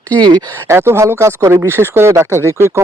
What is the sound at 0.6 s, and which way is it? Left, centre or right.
Speech, right.